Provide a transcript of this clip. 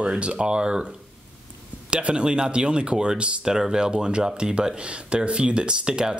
Chords are definitely not the only chords that are available in drop D, but there are a few that stick out.